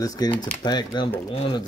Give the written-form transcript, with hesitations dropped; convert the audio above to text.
Let's get into pack number 1 of the